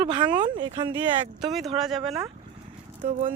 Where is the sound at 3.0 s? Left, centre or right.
Right.